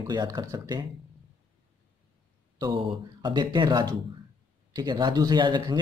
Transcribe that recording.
को याद कर सकते हैं। तो अब देखते हैं राजू, ठीक है, राजू से याद रखेंगे।